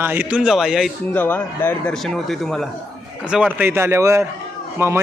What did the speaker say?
हा, इथून जावा, या इथून जावा, डायरेक्ट दर्शन होतंय तुम्हाला. कसं वाटतं इथं आल्यावर मामा?